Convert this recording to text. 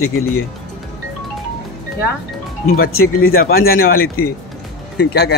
के लिए। क्या? बच्चे के लिए जापान जाने वाली थी। क्या कहना?